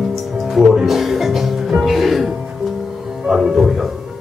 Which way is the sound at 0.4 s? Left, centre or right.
Centre.